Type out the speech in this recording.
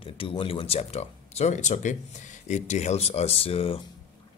to only one chapter. So it's okay. It helps us.